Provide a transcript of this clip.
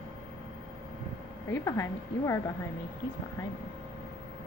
Are you behind me? You are behind me. He's behind me.